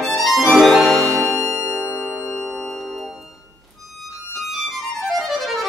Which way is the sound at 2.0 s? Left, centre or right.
Centre.